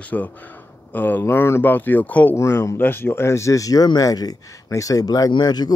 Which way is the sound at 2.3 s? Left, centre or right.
Left.